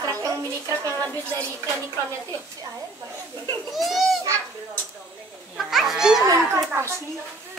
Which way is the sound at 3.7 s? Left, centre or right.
Centre.